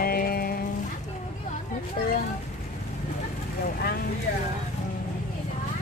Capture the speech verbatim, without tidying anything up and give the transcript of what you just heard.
Nước tương, dầu ăn. Ừ.